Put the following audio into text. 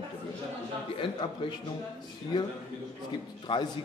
Die Endabrechnung ist hier. Es gibt drei Siegel.